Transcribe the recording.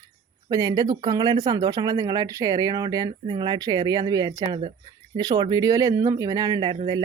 അപ്പോൾ എന്റെ ദുഃഖങ്ങളും എന്റെ സന്തോഷങ്ങളും നിങ്ങളായിട്ട് ഷെയർ ചെയ്യണതുകൊണ്ട് ഞാൻ നിങ്ങളായിട്ട് ഷെയർ ചെയ്യാമെന്ന് വിചാരിച്ചാണത്. എന്റെ ഷോർട്ട് വീഡിയോയിൽ എന്നും ഇവനാണ് ഉണ്ടായിരുന്നത്.